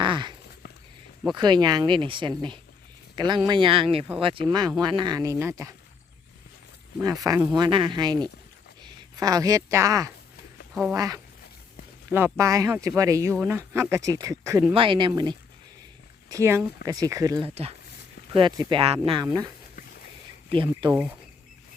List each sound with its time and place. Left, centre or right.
0.0 s dog: centre
1.4 s speech: centre
7.0 s speech: centre
20.5 s speech: right